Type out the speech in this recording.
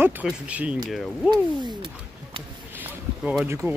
Autre shooting. Wouh. Bon, du coup,